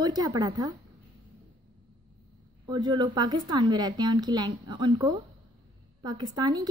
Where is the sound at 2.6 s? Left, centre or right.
Centre.